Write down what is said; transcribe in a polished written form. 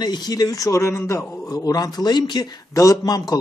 2 ile 3 oranında orantılayayım ki dağıtmam kolay.